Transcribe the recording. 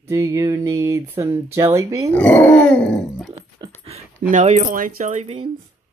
Do you need some jelly beans? No, you don't like jelly beans?